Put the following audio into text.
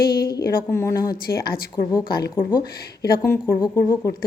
এই এরকম মনে হচ্ছে আজ করব কাল করব, এরকম করব করব করতে।